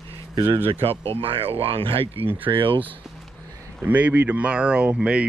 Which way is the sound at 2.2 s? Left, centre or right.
Right.